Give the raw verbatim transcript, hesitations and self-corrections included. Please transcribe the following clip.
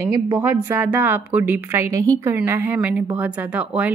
बहुत ज़्यादा आपको डीप फ्राई नहीं करना है। मैंने बहुत ज़्यादा ऑयल।